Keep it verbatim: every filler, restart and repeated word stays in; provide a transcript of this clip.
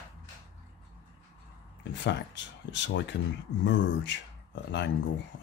In fact, it's so I can merge at an angle.